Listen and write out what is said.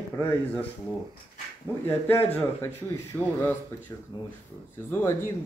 Произошло. Ну и опять же хочу еще раз подчеркнуть, что СИЗО-1.